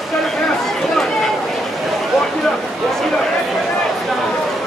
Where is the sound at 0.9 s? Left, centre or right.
Centre.